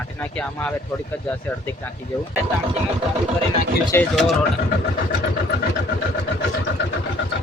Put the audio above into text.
નાખી. આમાં હવે થોડીક જ જશે, અડધી ટાંકી જેવું. ટાંકીનું ચાલુ કરી નાખ્યું છે. જો રોડ.